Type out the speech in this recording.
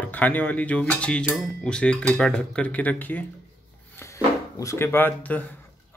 खाने वाली जो भी चीज़ हो उसे कृपया ढक करके रखिए। उसके बाद।